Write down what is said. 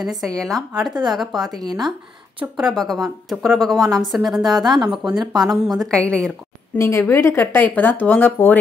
செய்யலாம். அடுத்ததாக பார்த்தீங்கன்னா சுக்கிர பகவான். சுக்கிர பகவான் அம்சம் இருந்தால் தான் நமக்கு வந்து பணமும் வந்து கையில் இருக்கும். நீங்கள் வீடு கட்ட இப்போ தான் துவங்க போகிறீங்க.